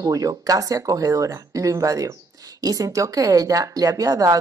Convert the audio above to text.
Orgullo casi acogedora lo invadió, y sintió que ella le había dado.